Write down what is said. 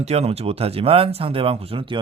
뛰어넘지 못하지만 상대방 구슬은 뛰어.